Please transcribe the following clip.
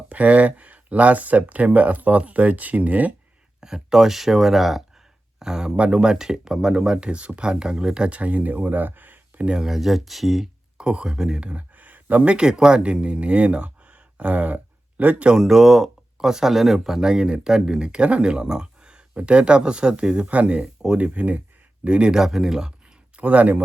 ဖဲလါ September အသီ 30 န့ၣ် တီဆှၢဝဲဒၣ် ဘၣ်ဒိဘၣ်ထံး ပှၤဘၣ်ဒိဘၣ်ထံးဆူဖးတၢ်ကလုၢ်တၢ်ဆါဟံၣ်န့ၣ် အိၣ်ဝဲဒၣ်ဖဲန့ၣ်အဂၤ 50 ခိၣ်ဃၢၤဖဲန့ၣ် ဒီးမ့ၢ်က့ၤကွၢ်ဒ်န့ၣ်န့ၣ် လၢကၠိဒိကီၢ်ဆၣ်လၢန့ၣ်ပၤနာ်က့န့ၣ် တၢ်ဒုးန့ၣ်ကဲထီၣ်ဒံးလီၤနီၤ. ပတဲတၢ်ပၢၢ်ဆၢသုးသ့ၣ်တဖၣ်န့ၣ် အိၣ်ဒံးဖဲန့ၣ် ဒုးဒံးတၢ်ဖဲန့ၣ်လီၤ. အဃိသတးန့ၣ်